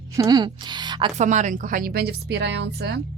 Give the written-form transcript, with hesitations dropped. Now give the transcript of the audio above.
Akwamaryn, kochani, będzie wspierający.